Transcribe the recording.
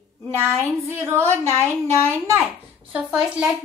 90999. So first let